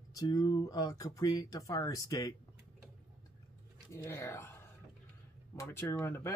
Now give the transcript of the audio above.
to complete the fire escape. Yeah. My material on the back.